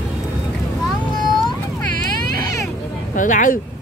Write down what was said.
Con ngứa mà. Từ từ.